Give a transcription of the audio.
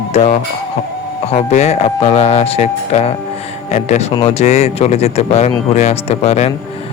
দেওয়া হবে, আপনারা সেটা অ্যাড্রেস অনুযায়ী চলে যেতে পারেন, ঘুরে আসতে পারেন।